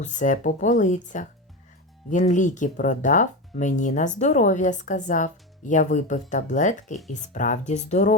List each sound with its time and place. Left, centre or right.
0.0 s speech: left